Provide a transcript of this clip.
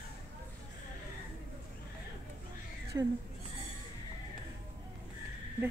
चलो।